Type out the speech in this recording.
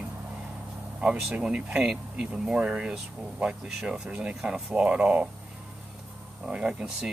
Obviously, when you paint, even more areas will likely show if there's any kind of flaw at all. Like I can see